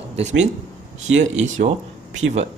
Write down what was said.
That means here is your pivot.